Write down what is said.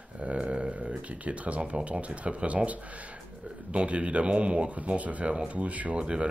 qui est très importante et très présente. Donc évidemment, mon recrutement se fait avant tout sur des valeurs.